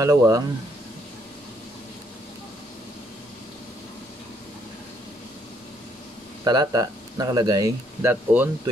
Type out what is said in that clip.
Pangalawang talata nakalagay that on